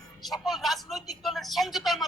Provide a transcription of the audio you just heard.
সকল রাজনৈতিক দলের সমঝোতার।